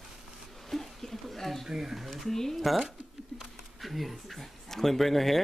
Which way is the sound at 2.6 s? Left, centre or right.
Centre.